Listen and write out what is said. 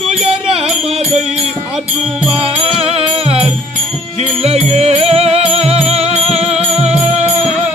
துயரமதை ஆற்றுவார் இல்லையே.